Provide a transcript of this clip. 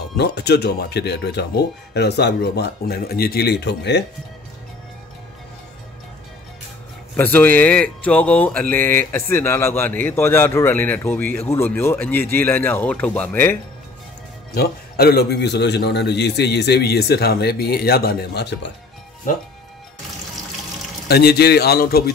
နော်အကျွတ်ကြော်မှာဖြစ်တဲ့အတွက်ကြောင့်မို့အဲ့တော့စပြီးတော့မှဦးနိုင်တို့အညစ်အကြေးလေးထုတ်မယ်။ပစွန်ရဲ့ကြောကုန်းအလဲအစ်စ်နာလောက်ကနေတောကြားထိုးရန်လေးနဲ့ထိုးပြီးအခုလိုမျိုးအညစ်အကြေးလမ်းကြောင်းကိုထုတ်ပါမယ်နော်။အဲ့လိုလုပ်ပြီးပြီဆိုလို့ရှိရင်တော့တို့ရေဆေးပြီးရေစစ်ထားမယ်ပြီးရင်အရသာနယ်မှာဖြစ်ပါတယ်နော်။အညစ်အကြေးတွေအားလုံးထုတ်ပြီး